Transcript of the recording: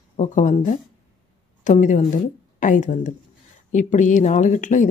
100, 900, 500. ఇప్పుడు ఈ నాలుగిట్లో ఇది.